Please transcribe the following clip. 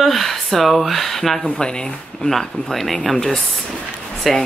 So, not complaining. I'm not complaining. I'm just saying.